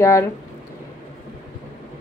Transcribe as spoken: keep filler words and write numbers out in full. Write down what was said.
আর।